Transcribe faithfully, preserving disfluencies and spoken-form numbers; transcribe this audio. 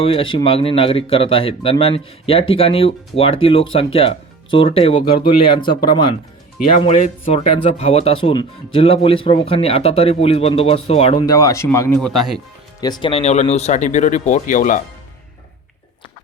अशी मागणी नागरिक करत आहेत. दरम्यान या ठिकाणी वाढती लोकसंख्या, चोरटे व गर्दुल्ले यांचं प्रमाण यामुळे चोरट्यांचं फावत असून जिल्हा पोलीस प्रमुखांनी आता तरी पोलीस बंदोबस्त वाढवून द्यावा अशी मागणी होत आहे. S K nine Yeola न्यूजसाठी ब्युरो रिपोर्ट, येवला.